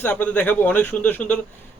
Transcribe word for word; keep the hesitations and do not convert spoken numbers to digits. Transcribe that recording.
আপনাদের দেখাবো অনেক সুন্দর সুন্দর।